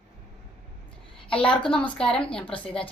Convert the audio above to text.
എല്ലാവർക്കും നമസ്കാരം. ഞാൻ പ്രസീത.